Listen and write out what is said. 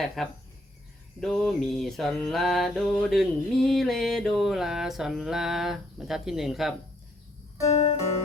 กครับ โดมีซอลลาโดดึนมีเลโดลาซอลลาบรรทัดที่หนึ่งครับ